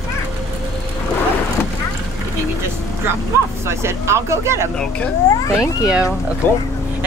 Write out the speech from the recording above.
If you can just drop them off. So I said, I'll go get them. Okay. Thank you. Cool.